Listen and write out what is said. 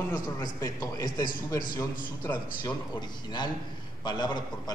Nuestro respeto, esta es su versión, su traducción original, palabra por palabra.